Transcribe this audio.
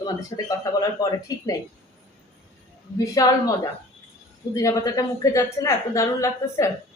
তোমাদের সাথে কথা বলার পরে ঠিক নাই, বিশাল মজা। পুদিনা পাতাটা মুখে যাচ্ছে না, এত দারুণ লাগতেছে।